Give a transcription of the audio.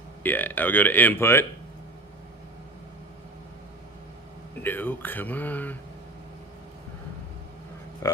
Yeah, I would go to input. No, come on.